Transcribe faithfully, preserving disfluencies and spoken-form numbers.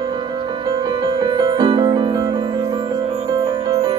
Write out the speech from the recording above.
(no speech)